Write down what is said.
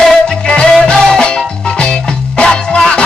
Together. That's why.